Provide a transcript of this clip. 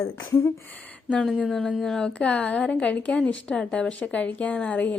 നുണഞ്ഞ് നുണഞ്ഞ് അവൾക്ക് ആഹാരം കഴിക്കാൻ ഇഷ്ടമാട്ടോ, പക്ഷെ കഴിക്കാൻ അറിയില്ല.